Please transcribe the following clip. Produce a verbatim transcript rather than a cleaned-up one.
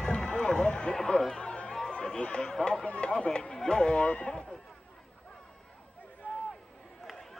Four left in the first. The visiting Falcons nothing, your Panthers.